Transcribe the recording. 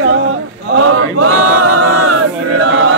Abbas.